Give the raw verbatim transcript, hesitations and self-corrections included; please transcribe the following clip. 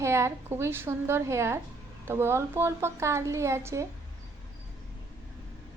Hair খুবই সুন্দর hair, তবে অল্প অল্প কার্লি আছে।